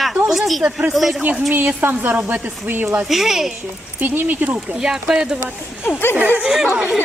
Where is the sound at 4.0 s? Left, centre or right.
Right.